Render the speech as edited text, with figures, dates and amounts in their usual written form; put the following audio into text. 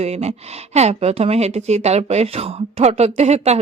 দিনে। হ্যাঁ, প্রথমে হেঁটেছি, তারপরে টোটোতে।